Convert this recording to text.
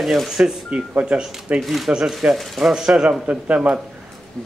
Wszystkich, chociaż w tej chwili troszeczkę rozszerzam ten temat.